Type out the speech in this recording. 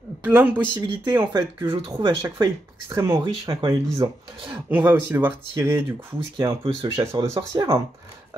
Plein de possibilités en fait que je trouve à chaque fois extrêmement riches rien qu'en les lisant. On va aussi devoir tirer du coup ce qui est un peu ce chasseur de sorcières.